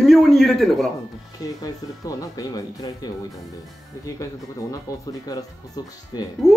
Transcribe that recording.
妙に揺れてんの、この。警戒すると、なんか今いきなり手が動いたんで、警戒するとこうやってお腹を反り返らせて細くして。う。